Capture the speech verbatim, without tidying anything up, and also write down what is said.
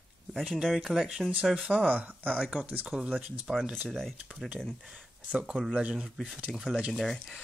Legendary collection so far. Uh, I got this Call of Legends binder today to put it in. I thought Call of Legends would be fitting for Legendary.